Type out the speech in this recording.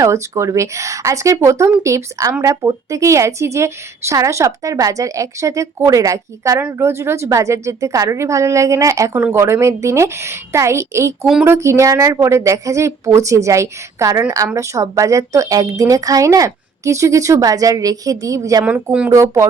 সহজ করবে। আজকের প্রথম টিপস, আমরা প্রত্যেকেই আছি যে সারা সপ্তাহের বাজার একসাথে করে রাখি, কারণ রোজ রোজ বাজার যেতে কারোরই ভালো লাগে না এখন গরমের দিনে। তাই এই কুমড়ো কিনে আনার পরে দেখা যায় পচে যায়, কারণ আমরা সব বাজার তো একদিনে খাই না, কিছু কিছু বাজার রেখে দিই, যেমন কুমড়ো,